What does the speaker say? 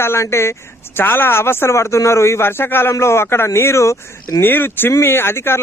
అంటే చాలా అవస్థలు పడుతున్నారు. ఈ వర్షాకాలంలో అక్కడ నీరు చిమ్మి అధికారులు.